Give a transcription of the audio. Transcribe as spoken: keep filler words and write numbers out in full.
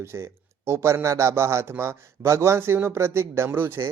છે. ઉપરના ડાબા હાથમાં ભગવાન શિવનું પ્રતીક ડમરું છે.